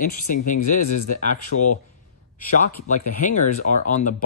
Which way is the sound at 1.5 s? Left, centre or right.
Left.